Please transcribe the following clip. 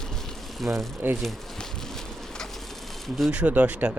মাল, এই যে 210 টাকা।